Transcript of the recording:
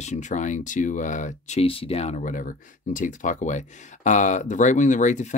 Trying to chase you down or whatever and take the puck away. The right wing, the right defense.